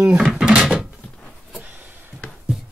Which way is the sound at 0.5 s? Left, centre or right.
Centre.